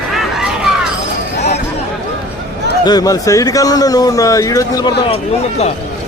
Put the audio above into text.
మళ్ళీ సైడ్ కన్నా నువ్వు ఈడొచ్చి నిలబడతావు అట్లా ఉన్నట్లా.